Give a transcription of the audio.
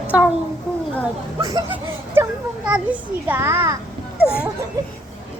청풍 청풍 아저씨가.